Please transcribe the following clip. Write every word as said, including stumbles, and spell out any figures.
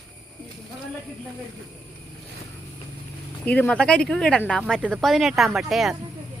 ഇത് മൊത്തം കരിക്ക് ഇടണ്ട, മറ്റേത് പതിനെട്ടാം പട്ടയാ.